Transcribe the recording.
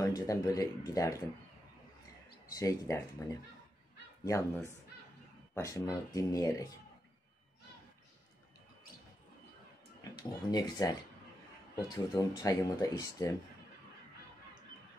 Önceden böyle giderdim. Şey giderdim hani. Yalnız başımı dinleyerek. Oh ne güzel. Oturdum, çayımı da içtim.